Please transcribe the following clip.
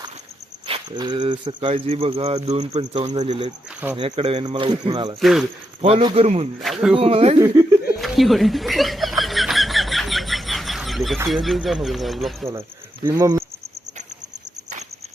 सकाळची बघा 2:55 झालेले आहेत. या कडव्याने मला उठून आला, फॉलो कर म्हणून. अगं, मला ब्लॉग चालू आहे. ती मम्मी.